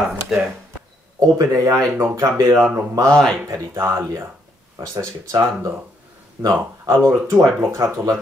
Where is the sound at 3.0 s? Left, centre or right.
Centre.